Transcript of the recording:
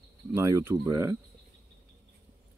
Na YouTube.